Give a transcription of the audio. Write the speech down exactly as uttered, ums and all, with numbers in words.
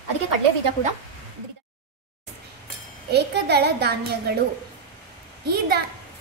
ಅದಕ್ಕೆ ಕಡಲೆ ಬೀಜ ಕೂಡ. ಏಕದಳ ಧಾನ್ಯಗಳು. ಈ.